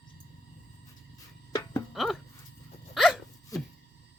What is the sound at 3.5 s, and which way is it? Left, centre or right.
Music, centre.